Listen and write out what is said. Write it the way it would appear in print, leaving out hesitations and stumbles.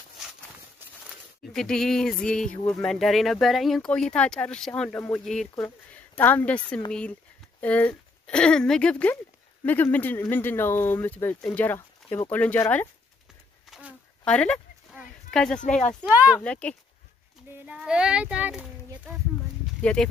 እንግዲህ እዚህ ውብ መንደር የነበረኝን ቆይታ ጨርሼ አሁን ደግሞ እየሄድኩ ነው። በጣም ደስ የሚል ምግብ ግን ምግብ ምንድን ነው የምትበሉት? እንጀራ፣ የበቆሎ እንጀራ አይደል? አይደለ? ከዛስ ሌላስ? ቦለቄ። ሌላ የጤፍም አለ። የጤፍ።